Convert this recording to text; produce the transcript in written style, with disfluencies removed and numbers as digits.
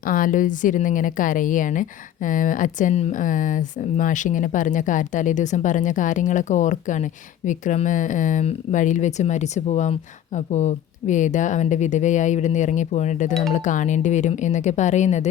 ആലോചിച്ചിരുന്നിങ്ങനെ കരയുകയാണ്. അച്ഛൻ മാഷിങ്ങനെ പറഞ്ഞ തലേ ദിവസം പറഞ്ഞ കാര്യങ്ങളൊക്കെ ഓർക്കുകയാണ്. വിക്രം വഴിയിൽ വെച്ച് മരിച്ചു പോവാം, അപ്പോൾ വേദ അവന്റെ വിധവയായി ഇവിടെ നിന്ന് ഇറങ്ങി പോകേണ്ടത് നമ്മൾ കാണേണ്ടി വരും എന്നൊക്കെ പറയുന്നത്.